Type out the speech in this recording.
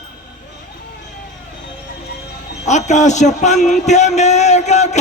आकाश पंथे मेघ.